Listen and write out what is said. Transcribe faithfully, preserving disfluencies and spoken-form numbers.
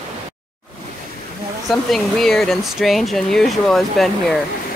Something weird and strange and unusual has been here.